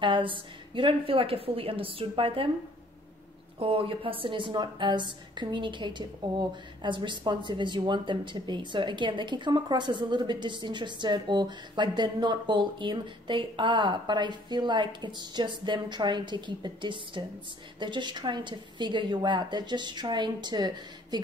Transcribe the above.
as, you don't feel like you're fully understood by them, or your person is not as communicative or as responsive as you want them to be. So again, they can come across as a little bit disinterested or like they're not all in. They are, but I feel like it's just them trying to keep a distance. They're just trying to figure you out. They're just trying to figure